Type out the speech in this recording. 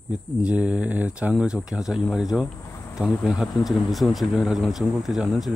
이제 장을 좋게 하자 이 말이죠. 당뇨병 합병증은 무서운 질병이라 하지만 정복되지 않는 질병.